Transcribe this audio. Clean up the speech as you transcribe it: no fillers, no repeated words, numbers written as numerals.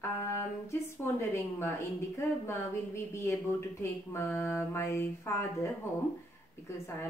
Just wondering, Indika, will we be able to take my father home? Because I